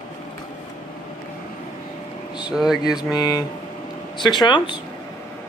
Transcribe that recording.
So that gives me 6 rounds.